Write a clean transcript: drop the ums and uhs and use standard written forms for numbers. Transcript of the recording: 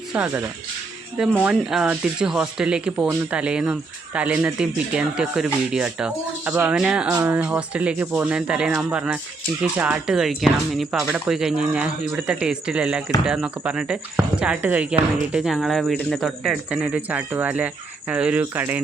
സ്വാഗതം. ഇത് മോൻ തിരിച്ച് ഹോസ്റ്റലിലേക്ക് പോകുന്ന തലേന്നും തലേന്നത്തെയും പിറ്റേന്നത്തെയും ഒക്കെ ഒരു വീഡിയോ കേട്ടോ. അപ്പോൾ അവന് ഹോസ്റ്റലിലേക്ക് പോകുന്നതിന് തലേന്ന് അവൻ പറഞ്ഞു, എനിക്ക് ചാട്ട് കഴിക്കണം, ഇനിയിപ്പോൾ അവിടെ പോയി കഴിഞ്ഞ് കഴിഞ്ഞാൽ ഇവിടുത്തെ ടേസ്റ്റിലല്ല കിട്ടുക എന്നൊക്കെ പറഞ്ഞിട്ട് ചാട്ട് കഴിക്കാൻ വേണ്ടിയിട്ട് ഞങ്ങളെ വീടിന്റെ തൊട്ടടുത്ത് തന്നെ ഒരു ചാട്ടുവാല ഒരു കടയുണ്ട്.